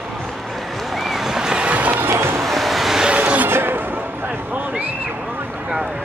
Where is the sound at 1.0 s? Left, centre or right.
Centre.